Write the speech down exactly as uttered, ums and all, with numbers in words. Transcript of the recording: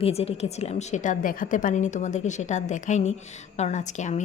ভেজে রেখেছিলাম, সেটা দেখাতে পারিনি তোমাদেরকে, সেটা আর দেখাইনি, কারণ আজকে আমি।